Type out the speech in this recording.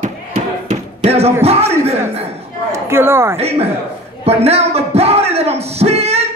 There's a body there now. Thank you, Lord. Amen. But now the body that I'm seeing